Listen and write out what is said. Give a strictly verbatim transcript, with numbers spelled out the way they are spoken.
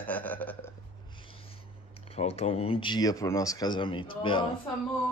Falta um dia pro nosso casamento, Bela. Nossa, amor.